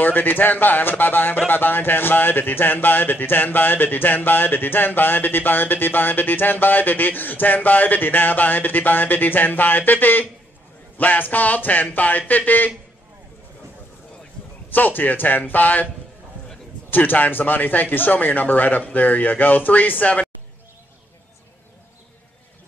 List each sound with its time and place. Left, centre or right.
0.0 s speech: left
14.7 s speech: left
16.9 s speech: left